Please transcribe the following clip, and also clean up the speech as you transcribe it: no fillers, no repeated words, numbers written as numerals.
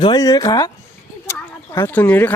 Joi rikha. Hasuni rikha.